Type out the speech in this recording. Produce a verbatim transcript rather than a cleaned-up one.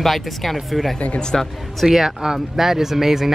Buy discounted food, I think, and stuff. So yeah, um, that is amazing.